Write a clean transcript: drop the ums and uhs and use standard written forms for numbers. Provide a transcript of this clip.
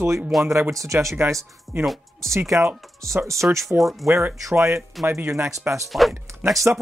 One that I would suggest you guys, you know, seek out, search for, wear it, try it. Might be your next best find. Next up,